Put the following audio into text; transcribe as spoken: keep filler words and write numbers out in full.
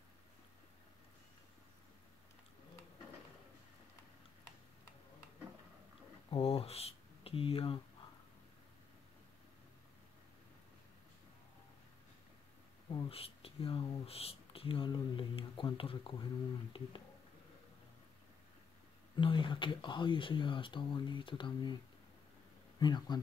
Hostia. Hostia, hostia, los leña. ¿Cuánto recogen un momentito? No diga que... Ay, ese ya está bonito también. Mira cuánto.